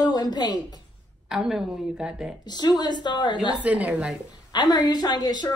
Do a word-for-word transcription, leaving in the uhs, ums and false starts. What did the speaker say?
Blue and pink. I remember when you got that. Shooting stars. You was sitting there like. I remember you trying to get sure.